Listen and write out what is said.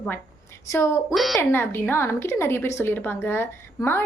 1. So உருட்டு என்ன அப்படின்னா, நம்மக்கிட்ட நிறைய பேர் சொல்லியிருப்பாங்க,